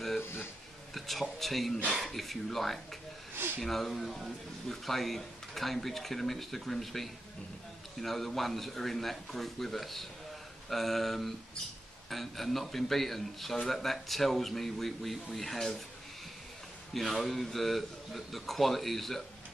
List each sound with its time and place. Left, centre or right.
0.2 s a sound: left
0.9 s speech: centre
16.9 s speech: centre